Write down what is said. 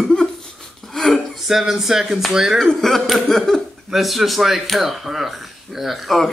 7 seconds later, it's just like, oh, ugh, ugh.